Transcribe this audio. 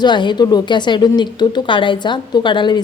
जो आहे तो डोक्या साईडून निघतो, तो काढायचा, तो काढायला.